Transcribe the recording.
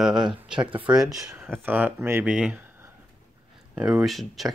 Check the fridge. I thought maybe we should check.